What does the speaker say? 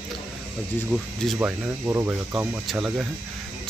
और जिस भाई ने गौरव भाई का काम अच्छा लगा है।